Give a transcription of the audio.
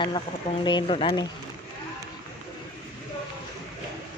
Ako kong lindon ani.